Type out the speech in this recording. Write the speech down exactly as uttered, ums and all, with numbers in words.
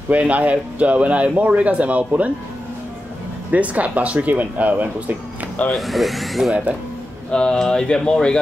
When I have uh, when I have more rear guards than my opponent, this card plus three K when uh, when boosting. Alright. Oh, wait, is it when I attack? Uh, if you have more rear guards.